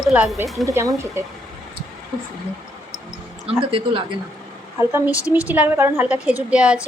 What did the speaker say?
তো লাগবে, কিন্তু কেমন খেতে? খুব সুন্দর, আমাকে তেতো লাগে না। হালকা মিষ্টি মিষ্টি লাগবে, কারণ হালকা খেজুর দেওয়া আছে।